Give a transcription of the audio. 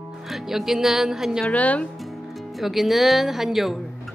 여기는 한여름, 여기는 한겨울.